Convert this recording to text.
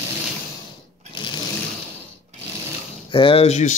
As you